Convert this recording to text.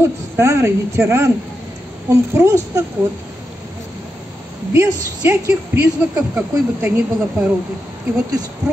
Старый ветеран, он просто кот, без всяких признаков какой бы то ни было породы. И вот из